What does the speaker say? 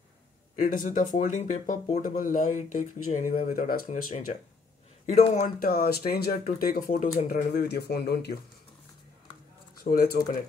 It is with a folding paper, portable light, take picture anywhere without asking a stranger. You don't want a stranger to take a photos and run away with your phone, don't you? So let's open it.